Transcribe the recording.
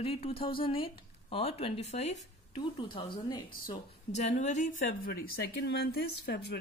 2008 or 25 to 2008. So January, February, second month is February.